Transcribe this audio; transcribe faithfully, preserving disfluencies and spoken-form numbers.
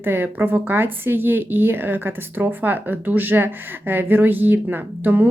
Провокації і катастрофа дуже вірогідна. Тому